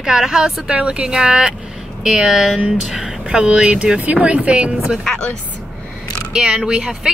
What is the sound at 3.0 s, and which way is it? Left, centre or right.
Speech, centre.